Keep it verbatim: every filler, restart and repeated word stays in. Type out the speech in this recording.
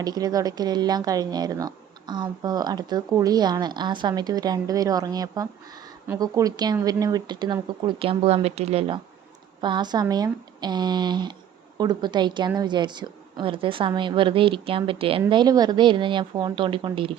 അടിക്കൽ തുടയ്ക്കലെല്ലാം കഴിഞ്ഞായിരുന്നു. അപ്പോൾ അടുത്തത് കുളിയാണ്. ആ സമയത്ത് ഇവർ രണ്ടുപേരും ഉറങ്ങിയപ്പം നമുക്ക് കുളിക്കാൻ ഇവരിനെ വിട്ടിട്ട് നമുക്ക് കുളിക്കാൻ പോകാൻ പറ്റില്ലല്ലോ. അപ്പോൾ ആ സമയം ഉടുപ്പ് തയ്ക്കാമെന്ന് വിചാരിച്ചു. വെറുതെ സമയം വെറുതെ ഇരിക്കാൻ പറ്റുക, എന്തായാലും വെറുതെ ഇരുന്ന് ഞാൻ ഫോൺ തോണ്ടിക്കൊണ്ടിരിക്കും.